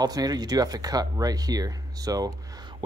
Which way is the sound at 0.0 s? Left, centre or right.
Centre.